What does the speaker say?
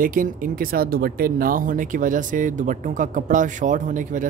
लेकिन इनके साथ दुपट्टे ना होने की वजह से, दुपट्टों का कपड़ा शॉर्ट होने की वजह।